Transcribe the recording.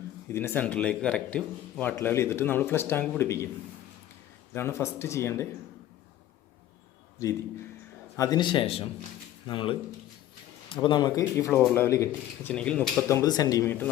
ഇതിനെ സെൻറ്ററിലേക്ക് correct water level ചെയ്തിട്ട് നമ്മൾ ഫ്ലഷ് ടാങ്ക് പിടിപ്പിക്കുക. ഇതാണ് ഫസ്റ്റ് ചെയ്യേണ്ട രീതി. അതിനുശേഷം അപ്പോൾ നമുക്ക് ഈ ഫ്ലോർ ലെവൽ കിട്ടി വെച്ചിട്ടുണ്ടെങ്കിൽ 39 സെൻറ്റിമീറ്റർ.